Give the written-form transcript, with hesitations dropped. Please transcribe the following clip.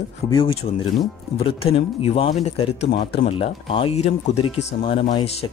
ഉപയോഗിച്ചു വന്നിരുന്നു. വൃദ്ധനും യുവാവിന്റെ കരുത്ത് മാത്രമല്ല, 1000 കുതിരയ്ക്ക് സമാനമായ